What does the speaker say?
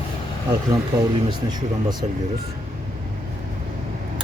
Arkadan power düğmesine şuradan basabiliyoruz.